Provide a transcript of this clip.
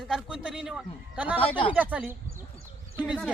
कारण कोणतरी का ना तुम्ही घ्या चाली, तुम्हीच घ्या.